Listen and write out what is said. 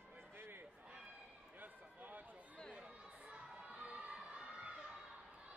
29. Ja sam Mačo, moram.